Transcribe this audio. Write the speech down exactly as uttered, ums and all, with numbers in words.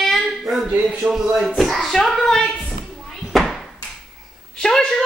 Run, James, show him the lights. Show him the lights. Show us your